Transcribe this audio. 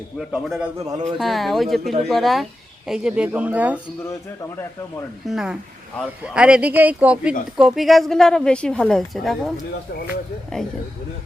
Tomato গাছগুলো ভালো হয়েছে। হ্যাঁ, ওই যে পিলু করা, এই যে বেগুন গাছ সুন্দর হয়েছে, টমেটো একটাও মরেনি। না। আর এদিকে এই কপি গাছগুলো আরো বেশি ভালো হয়েছে, দেখো। ধনে গাছটা ভালো হয়েছে। এই যে।